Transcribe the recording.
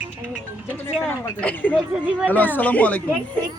Hello, আসসালামু আলাইকুম।